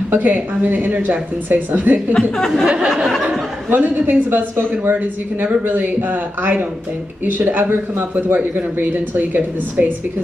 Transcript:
Okay, I'm going to interject and say something. One of the things about spoken word is you can never really, I don't think, you should ever come up with what you're going to read until you get to the space, because